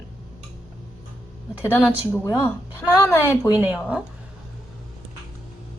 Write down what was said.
대단한 친구고요. 편안해 보이네요.